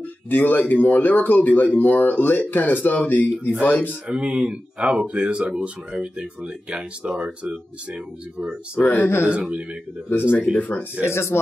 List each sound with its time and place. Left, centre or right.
0.3 s speech: left
4.1 s speech: centre
8.7 s speech: left
9.3 s speech: right
10.6 s speech: left
11.1 s speech: left